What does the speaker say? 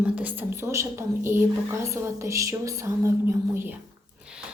З цим зошитом і показувати, що саме в ньому є.